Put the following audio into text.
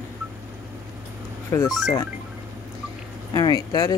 For the set. Alright, that